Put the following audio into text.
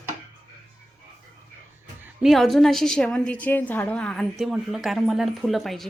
मी अजून अशी शेवंतीचे झाडं आणते म्हटलं, कारण मला फुलं पाहिजे.